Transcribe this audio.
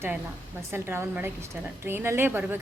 ಇಲ್ಲ, ಬಸ್ಸಲ್ಲಿ ಟ್ರಾವೆಲ್ ಮಾಡೋಕ್ಕೆ ಇಷ್ಟ ಇಲ್ಲ, ಟ್ರೈನಲ್ಲೇ ಬರಬೇಕು.